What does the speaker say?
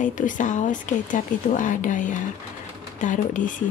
Itu saus kecap itu ada ya, taruh di sini.